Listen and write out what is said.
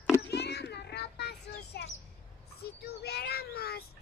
Tuviéramos ropa sucia, si tuviéramos.